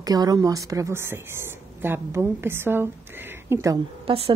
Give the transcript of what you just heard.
Qualquer hora eu mostro pra vocês. Tá bom, pessoal? Então, passando.